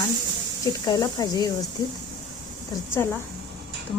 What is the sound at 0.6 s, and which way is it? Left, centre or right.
Speech, centre.